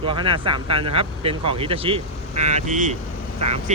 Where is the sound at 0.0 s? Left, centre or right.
Centre.